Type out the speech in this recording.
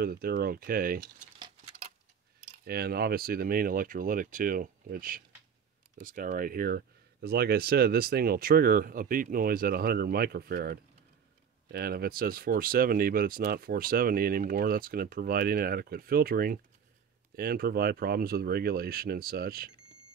That they're okay. And obviously the main electrolytic too, which this guy right here, is, like I said, this thing will trigger a beep noise at 100 microfarad. And if it says 470, but it's not 470 anymore, that's going to provide inadequate filtering and provide problems with regulation and such.